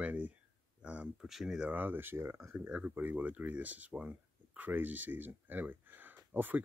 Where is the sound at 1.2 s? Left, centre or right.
Centre.